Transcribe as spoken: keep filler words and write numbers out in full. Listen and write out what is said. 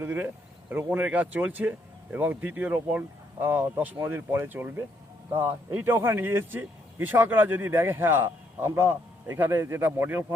ধীরে রোপণের কাজ চলছে এবং দ্বিতীয় রোপণ আহ, দশ পনেরো দিন পরে চলবে। তা এইটা ওখানে নিয়ে এসেছি। কৃষকরা যদি দেখে, হ্যাঁ, আমরা এখানে যেটা মডেল।